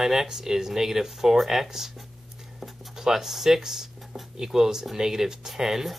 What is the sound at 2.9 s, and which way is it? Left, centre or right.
Speech, centre.